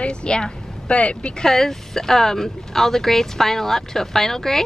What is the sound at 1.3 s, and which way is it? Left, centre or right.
Speech, centre.